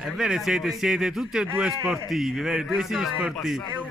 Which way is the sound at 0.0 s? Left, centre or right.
Centre.